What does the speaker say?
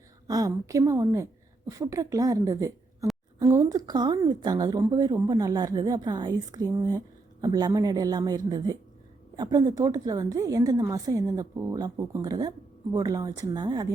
முக்கியமாக ஒன்று, ஃபுட் ட்ரக்லாம் இருந்தது. அங்கே வந்து கார்ன் விற்றாங்க. அது ரொம்பவே ரொம்ப நல்லா இருந்தது. அப்புறம் ஐஸ்கிரீமு, அப்புறம் லெமனேடு எல்லாமே இருந்தது. அப்புறம் அந்த தோட்டத்தில் வந்து எந்தெந்த மாதம் எந்தெந்த பூவெலாம் பூக்குங்கிறத போர்டெலாம் வச்சுருந்தாங்க. அதையும்.